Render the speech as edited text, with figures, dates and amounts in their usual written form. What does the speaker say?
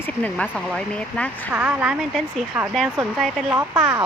21 มา 200 เมตรนะคะ ร้านเป็นเต็นท์สีขาวแดงสนใจเป็นล้อเปล่า